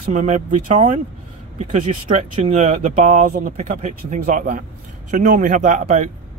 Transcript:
Maximum every time, because you're stretching the bars on the pickup hitch and things like that. So normally have that about